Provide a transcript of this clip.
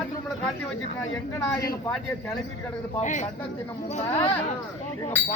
பாத்ரூம்ல காட்டி வச்சிருக்கேன். எங்க நான் எங்க பாட்டியை கிளம்பிட்டு கிடக்குது பாவம். கண்ண தின்னமுண்டா எங்க.